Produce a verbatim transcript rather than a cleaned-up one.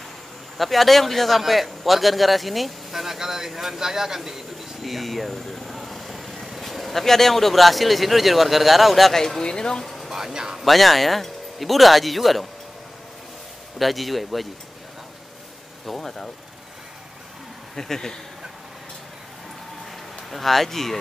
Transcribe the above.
Tapi ada yang bisa sampai warga negara sini? Tanah kelahiran saya kan di Indonesia. Iya, betul. Tapi ada yang udah berhasil di sini, udah jadi warga negara, udah kayak ibu ini dong. Banyak. Banyak ya. Ibu udah haji juga dong. Udah haji juga ibu haji. Kok nggak tahu. Haji ya.